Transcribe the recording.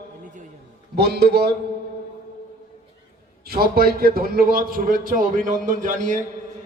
বন্ধুবর সবাইকে ধন্যবাদ, শুভেচ্ছা, অভিনন্দন জানিয়ে।